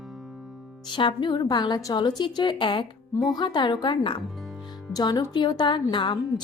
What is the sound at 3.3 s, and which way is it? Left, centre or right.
Speech, left.